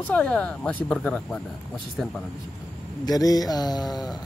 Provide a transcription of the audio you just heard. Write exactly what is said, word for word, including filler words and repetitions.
Saya masih bergerak pada konsisten pada di situ. Jadi uh,